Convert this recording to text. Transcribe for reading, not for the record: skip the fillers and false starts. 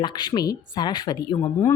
லக்ஷ்மி, சரஸ்வதி இவங்க 3.